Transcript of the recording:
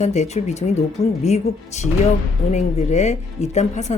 대출 비중이 높은 미국 지역 은행들의 잇단 파산.